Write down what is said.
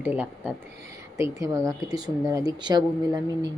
लागतात. तर इथे बघा किती सुंदर आहे दीक्षाभूमीला मी नेहमी.